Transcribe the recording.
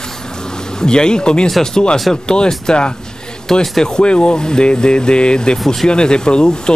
Y ahí comienzas tú a hacer todo este juego de fusiones de productos.